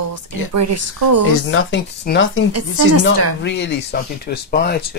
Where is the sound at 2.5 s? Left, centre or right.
Right.